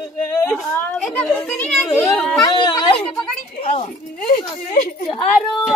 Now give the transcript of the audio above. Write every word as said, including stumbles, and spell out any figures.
एकदम मुकनी ना जी, पकड़ी पकड़ी। चारों।